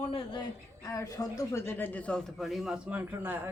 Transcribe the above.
মনে যে সদ্য যেটা দিয়ে চলতে পারি, মাছ মাংস না।